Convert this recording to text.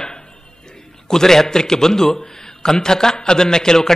ಕುದುರೆ ಹತ್ತಿರಕ್ಕೆ ಬಂದು ಕಂಥಕ ಅದನ್ನ ಕೆಲವು ಕಡೆ.